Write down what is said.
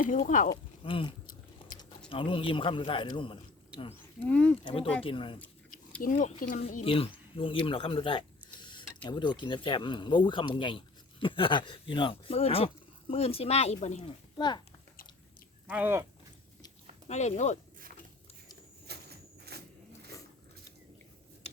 หิวข้าว อืม เอาลุงอิ่มคำสุดท้ายเลยลุงมัน อืม ให้ผู้ตัวกินเลย กินลูกกินน้ำมันอิ่ม กินลุงอิ่มแล้วคำสุดท้าย ให้ผู้ตัวกินแซ่บๆบ่อุ้ยคำบางใหญ่ พี่น้อง มื้ออื่นสิ มื้ออื่นสิมาอีกบ่นี่ มา เอาเถอะ มาเล่นโลด